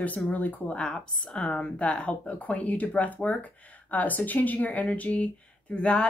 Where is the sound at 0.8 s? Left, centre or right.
Centre.